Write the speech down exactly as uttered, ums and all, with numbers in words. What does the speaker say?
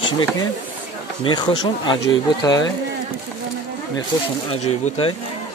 Чӣ мекунем? Мехошон аҷоиботай, мехошон аҷоиботай.